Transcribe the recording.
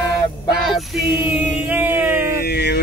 Basi.